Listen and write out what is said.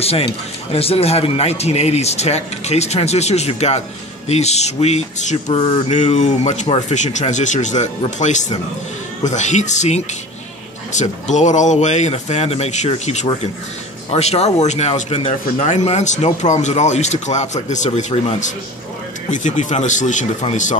Same. And instead of having 1980s tech case transistors, we've got these sweet, super new, much more efficient transistors that replace them with a heat sink to blow it all away and a fan to make sure it keeps working. Our Star Wars now has been there for 9 months, no problems at all. It used to collapse like this every 3 months. We think we found a solution to finally solve.